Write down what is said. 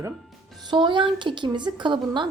Soğuyan kekimizi kalıbından